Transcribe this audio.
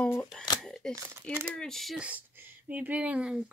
It's just me being.